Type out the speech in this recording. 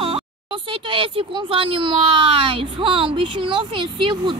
O conceito é esse com os animais? Um bichinho inofensivo.